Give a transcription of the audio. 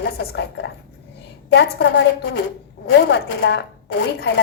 Subscribe करा. त्याचप्रमाणे तुम्ही गोमातेला पोळी खायला.